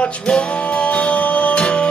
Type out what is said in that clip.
War.